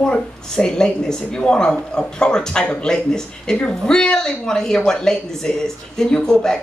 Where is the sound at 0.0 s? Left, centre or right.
Centre.